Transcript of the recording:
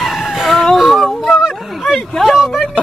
Oh, my God. Hey, you all made me